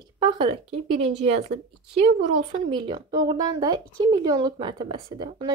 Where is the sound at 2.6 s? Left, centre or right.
Centre.